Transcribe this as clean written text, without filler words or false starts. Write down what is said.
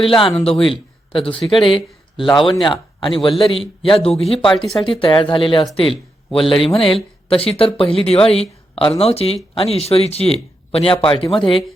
आनंद होईल. तर दुसरीकडे लावण्या आणि वल्लरी या दोघीही पार्टीसाठी तयार झालेल्या असतील. वल्लरी म्हणेल, तशी तर पहिली दिवाळी अर्णवची आणि ईश्वरीची आहे, पण या पार्टीमध्ये.